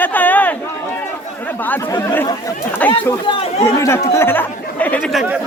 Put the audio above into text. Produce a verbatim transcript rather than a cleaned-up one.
अरे बात. यांनी ढकललं ना, यांनी ढकललं.